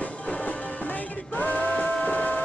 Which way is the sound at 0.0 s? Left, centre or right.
Left.